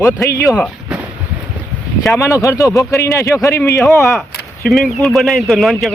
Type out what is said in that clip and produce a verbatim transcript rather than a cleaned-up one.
ઊભો થઈ ગયો હ. સામાનો ખર્ચો ઊભો કરી નાખ્યો ખરી મેં હો. હા, સ્વિમિંગ પુલ બનાવીને તો નોન.